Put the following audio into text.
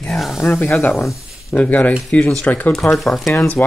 Yeah, I don't know if we had that one. And we've got a Fusion Strike code card for our fans.